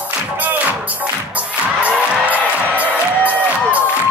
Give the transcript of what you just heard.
Let's go.